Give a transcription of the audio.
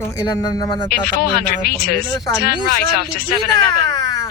Kung ilan na naman ang In 400 tatakbo na sa meters, turn right Nissan after Livina. 7-Eleven.